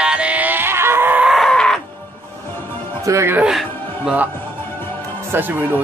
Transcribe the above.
というわけで、まあ久しぶりの。